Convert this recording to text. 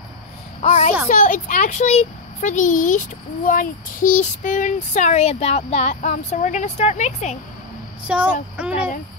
All right, so it's actually for the yeast 1 teaspoon. Sorry about that. So we're going to start mixing. So I'm going to.